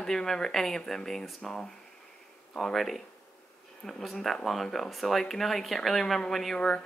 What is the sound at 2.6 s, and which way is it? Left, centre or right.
Speech, centre.